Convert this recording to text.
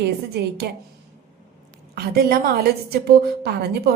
Case ജയിക്കാൻ. അതെല്ലാം ആലോചിച്ചപ്പോൾ പറഞ്ഞു.